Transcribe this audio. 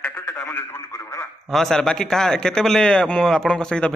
ସେଟା ଆମେ ଜଜମେଣ୍ଟ କରିବୁ, ହେଲା। ହଁ ସାର୍, ବାକି କାହା କେତେବେଳେ ମୁଁ ଆପଣଙ୍କ ସହିତ।